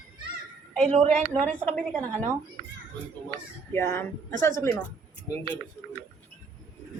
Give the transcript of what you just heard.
Ay, Lawrence, nakabili ka ng ano? Mang Tomas. Yan. Nasaan sukli mo? Nandiyan sa lula.